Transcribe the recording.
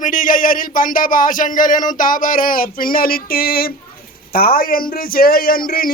மிடிகையரில் பந்த பாசங்கள் எனும் தாபர பின்னலிட்டு தாய் என்று சே என்று.